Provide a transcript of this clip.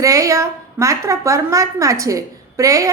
શ્રેય માત્ર પરમાત્મા છે, પ્રેય.